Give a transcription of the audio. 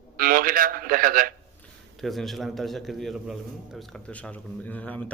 মহিলা দেখা যায়। ঠিক আছে, ইনশাআল্লাহ আমি তাবিজ কাটতে দিয়ে রব্বুল আলামিন তাবিজ কাটতে সাহায্য করবেন। আমি।